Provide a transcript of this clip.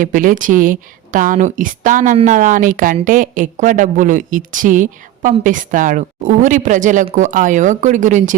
పిలిచి తాను ఇస్తానన్నదానికంటే ఎక్కువ డబ్బులు ఇచ్చి పంపిస్తాడు. ఊరి ప్రజలకు ఆ యువకుడి గురించి